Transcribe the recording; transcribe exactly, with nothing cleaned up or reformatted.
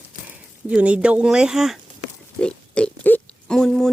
อยู่ในดงเลยค่ะเอ้ยเอ้ยเอ้ยมุนมุน。